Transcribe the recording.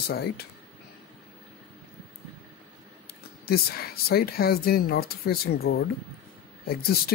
Site. This site has the north facing road, existing.